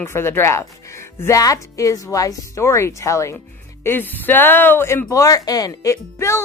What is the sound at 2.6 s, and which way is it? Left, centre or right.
Speech, left.